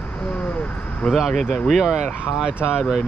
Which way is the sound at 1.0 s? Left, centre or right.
Left.